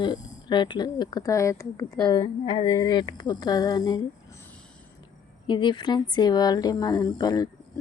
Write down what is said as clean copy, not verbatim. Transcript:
రేట్లు ఎక్కుతాయా తగ్గుతాయా, అదే రేటు పోతుందా అనేది. ఇది ఫ్రెండ్స్ ఇవాళ మదనపల్లి.